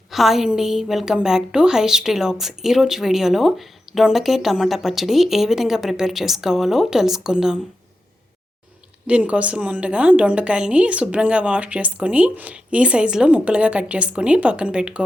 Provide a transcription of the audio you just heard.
Hi అండి, welcome back to Harisree vlogs. ఈరోజు వీడియోలో దొండకాయ టమాటా పచ్చడి ఏ విధంగా ప్రిపేర్ చేసుకోవాలో తెలుసుకుందాం. దీనికోసం ముందుగా దొండకాయల్ని శుభ్రంగా వాష్ చేసుకొని ఈ సైజులో ముక్కలుగా కట్ చేసుకుని పక్కన పెట్టుకోవాలి.